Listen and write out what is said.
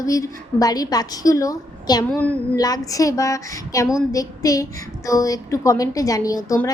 বাড়ির পাখিগুলো কেমন লাগছে বা কেমন দেখতে, তো একটু কমেন্টে জানিও তোমরা।